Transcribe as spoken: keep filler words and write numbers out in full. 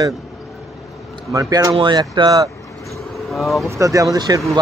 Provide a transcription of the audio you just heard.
মানে প্যারাময় একটা অবস্থা দিয়ে আমাদের শেরপুর।